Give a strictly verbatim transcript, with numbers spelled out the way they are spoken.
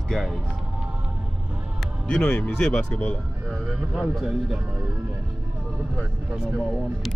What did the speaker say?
Guys. Do you know him? Is he a basketballer? Yeah, they look like How looks like this guy, Mario Williams. They look like basketball. Number one pick.